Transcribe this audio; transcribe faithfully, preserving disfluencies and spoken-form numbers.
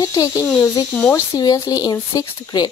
Taking music more seriously in sixth grade.